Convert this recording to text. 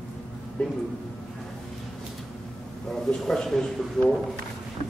Mingu. This question is for George.